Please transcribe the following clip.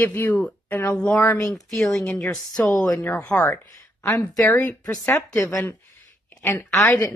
Give you an alarming feeling in your soul and your heart. I'm very perceptive, and I didn't.